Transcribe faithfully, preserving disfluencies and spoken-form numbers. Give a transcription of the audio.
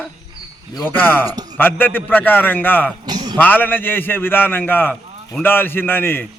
ఒక పద్ధతి ప్రకారంగా పాలన చేసే విధానంగా ఉండాల్సిందని.